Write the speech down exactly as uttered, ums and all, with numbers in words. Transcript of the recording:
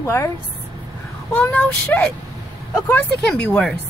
Worse? Well, no shit. Of course it can be worse.